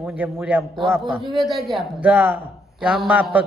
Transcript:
Unde muream cu apa. Am de apă. Da, am apă.